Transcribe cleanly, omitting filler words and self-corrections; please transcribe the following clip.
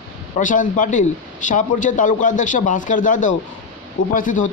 प्रशांत पाटील, शहापूरचे तालुका अध्यक्ष भास्कर जाधव उपस्थित होते.